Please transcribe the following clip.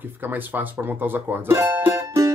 Porque fica mais fácil para montar os acordes, ó.